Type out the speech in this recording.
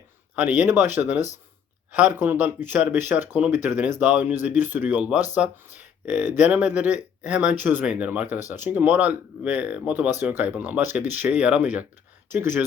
Hani yeni başladınız, her konudan üçer beşer konu bitirdiniz. Daha önünüzde bir sürü yol varsa denemeleri hemen çözmeyin derim arkadaşlar. Çünkü moral ve motivasyon kaybından başka bir şeye yaramayacaktır. Çünkü